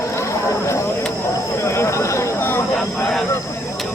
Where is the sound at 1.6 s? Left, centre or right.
Left.